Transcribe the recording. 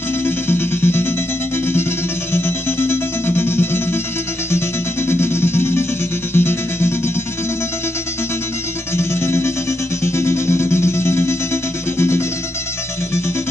(no speech)